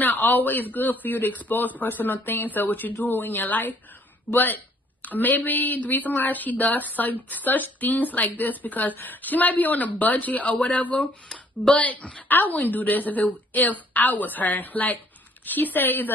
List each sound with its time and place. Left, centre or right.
0.0 s a woman's voice: left
5.0 s a woman's voice: left